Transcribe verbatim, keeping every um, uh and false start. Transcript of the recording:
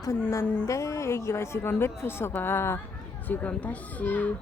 었는데 여기가 지금 매표소가 지금 다시.